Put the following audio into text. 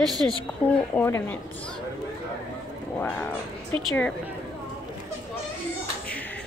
This is cool ornaments. Wow. Picture.